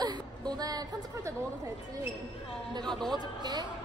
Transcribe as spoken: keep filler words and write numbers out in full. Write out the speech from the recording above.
너네 편집할 때 넣어도 되지? 어. 내가 넣어줄게.